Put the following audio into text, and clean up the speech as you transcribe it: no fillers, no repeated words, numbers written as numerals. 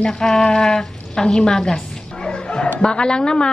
Naka panghimagas. Baka lang naman.